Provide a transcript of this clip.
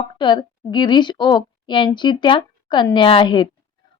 Girish okay यांची त्या कन्या आहेत.